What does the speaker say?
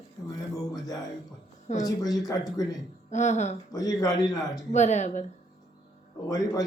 મને બહુ મજા આવી. પછી કાટું નહીં. હા હા પછી ગાડી ના અટકી. વળી પાછી.